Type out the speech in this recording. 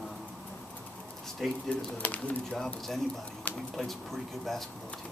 State did as good a job as anybody. We played some pretty good basketball teams.